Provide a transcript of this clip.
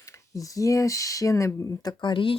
Є ще не така річ.